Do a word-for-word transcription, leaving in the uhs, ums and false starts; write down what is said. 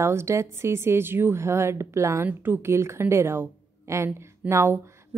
Rao's death, she says you had planned to kill Khanderao, and now.